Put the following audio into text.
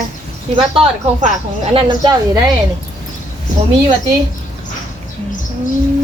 สิว่าต้อนของฝากของอันนั้นน้ำเจ้าอยู่ได้นี่ บ่มีว่าติ